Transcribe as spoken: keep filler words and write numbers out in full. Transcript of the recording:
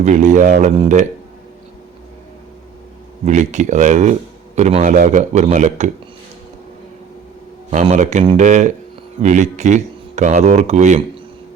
വിളിയാളന്റെ വിളിക്ക്, അതായത് ഒരു മാലാഖ, ഒരു മലക്ക്, ആ മലക്കിന്റെ വിളിക്ക് കാതോർക്കുകയും.